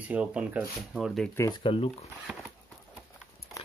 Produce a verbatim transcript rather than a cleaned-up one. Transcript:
इसे ओपन करते हैं और देखते हैं इसका लुक।